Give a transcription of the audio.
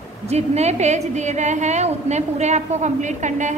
जितने पेज दिए रहे हैं उतने पूरे आपको कंप्लीट करने हैं।